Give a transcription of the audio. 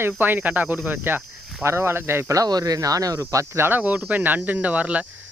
இப்போ வாங்கி கரெக்டாக கொடுக்க வச்சா பரவாயில்ல. இப்போல்லாம் ஒரு நானும் ஒரு 10 தடவை கூட்டு போய் நண்டு இந்த வரல.